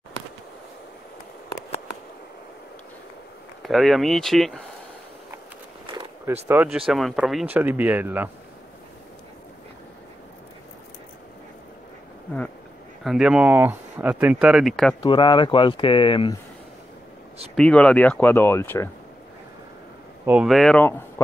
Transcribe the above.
Cari amici, quest'oggi siamo in provincia di Biella. Andiamo a tentare di catturare qualche spigola di acqua dolce, ovvero